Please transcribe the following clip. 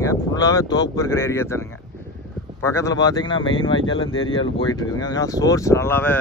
ஃபுல்லாகவே தோப்பு இருக்கிற ஏரியா தானுங்க. பக்கத்தில் பார்த்தீங்கன்னா மெயின் வாய்க்கால் இந்த ஏரியாவில் போயிட்டு இருக்குதுங்க. அதனால் சோர்ஸ் நல்லாவே.